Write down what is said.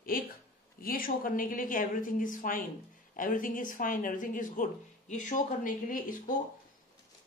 एक ये शो करने के लिए कि everything is fine, everything is fine, everything is good, ये शो करने के लिए इसको।